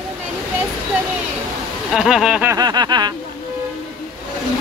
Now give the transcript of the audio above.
Manifest करें।